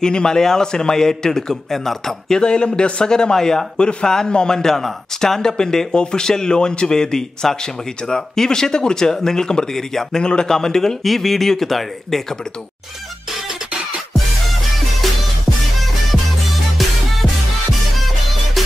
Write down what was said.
ഇനി മലയാള സിനിമ ഏറ്റെടുക്കും എന്നർത്ഥം. ഏതായാലും രസകരമായ ഒരു ഫാൻ മൊമെന്റാണ് സ്റ്റാൻഡപ്പിന്റെ ഒഫീഷ്യൽ ലോഞ്ച് വേദി സാക്ഷ്യം വഹിച്ചത്. ഈ വിഷയത്തെക്കുറിച്ച് നിങ്ങൾക്കും പ്രതികരിക്കാം. നിങ്ങളുടെ കമന്റുകൾ ഈ വീഡിയോയ്ക്ക് താഴെ രേഖപ്പെടുത്തൂ.